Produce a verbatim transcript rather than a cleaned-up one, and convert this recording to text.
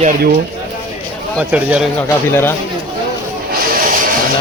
જુઓ, પાછળ જ્યારે કાફીલારા. અને.